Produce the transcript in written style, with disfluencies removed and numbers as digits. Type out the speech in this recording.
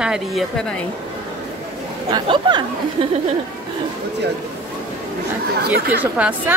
Peraí. Ah, opa! Aqui, deixa eu passar.